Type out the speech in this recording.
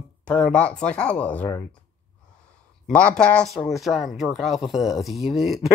paradox like I was, right? My pastor was trying to jerk off with us, you get it?